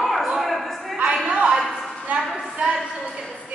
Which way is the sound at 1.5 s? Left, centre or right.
Centre.